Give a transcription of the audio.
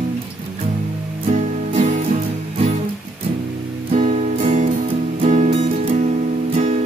(no speech)